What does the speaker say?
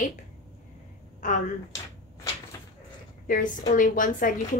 There's only one side you can